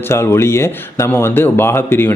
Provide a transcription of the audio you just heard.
ஒழிய நம்ம வந்து பாகப்பிரிவினை.